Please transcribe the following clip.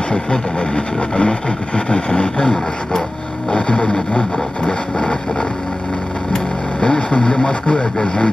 Еще фото водителя. Там настолько чувствительные камеры, что у тебя нет выбора, тебя сфотографируют. Конечно, для Москвы, опять же,